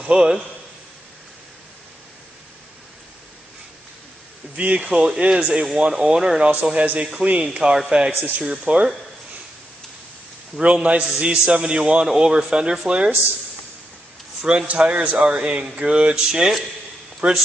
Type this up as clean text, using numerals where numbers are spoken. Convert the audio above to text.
Hood. Vehicle is a one owner and also has a clean Carfax history report. Real nice Z71 over fender flares. Front tires are in good shape.